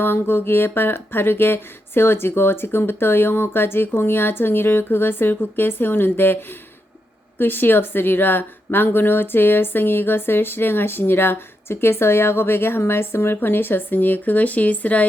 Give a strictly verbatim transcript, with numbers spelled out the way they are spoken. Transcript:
왕국 위에 바르게 세워지고 지금부터 영원까지 공의와 정의를 그것을 굳게 세우는데 끝이 없으리라. 만군의 주의 열성이 이것을 실행하시니라. 주께서 야곱에게 한 말씀을 보내셨으니 그것이 이스라엘.